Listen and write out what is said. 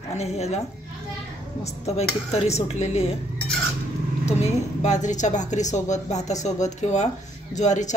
आणि ह्याला मस्तपैकी तरी सुटलेली आहे. तुम्ही बाजरीच्या भाकरीसोबत, भातासोबत किंवा ज्वारीच्या.